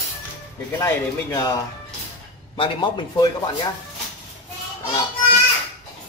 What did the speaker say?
Thì cái này để mình mang đi móc mình phơi các bạn nhé.